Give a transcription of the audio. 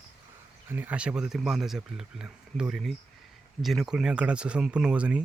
आणि अशा पद्धतीने बांधायचं आपल्याला दोरीने, जेणेकरून ह्या गडाचं संपूर्ण वजनही.